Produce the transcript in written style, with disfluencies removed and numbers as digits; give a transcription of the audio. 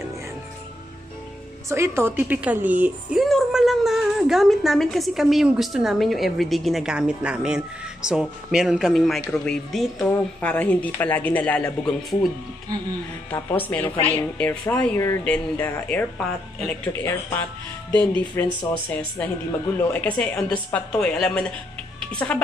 Yan. So ito, typically, yung normal lang na gamit namin kasi kami yung gusto namin, yung everyday ginagamit namin. So, meron kaming microwave dito para hindi palagi nalalabog ang food. Tapos, meron kaming air fryer, then the air pot, electric air pot, then different sauces na hindi magulo. Eh kasi on the spot to eh. Alam mo na, isa ka ba?